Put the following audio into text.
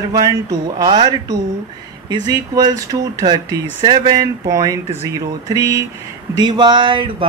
R1 to R2 is equals to 37.03 divided.